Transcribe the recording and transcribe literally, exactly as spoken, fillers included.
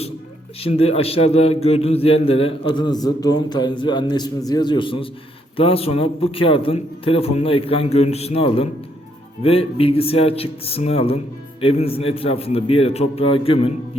Şimdi aşağıda gördüğünüz yerlere adınızı, doğum tarihinizi ve anne isminizi yazıyorsunuz. Daha sonra bu kağıdın telefonla ekran görüntüsünü alın ve bilgisayar çıktısını alın. Evinizin etrafında bir yere toprağa gömün.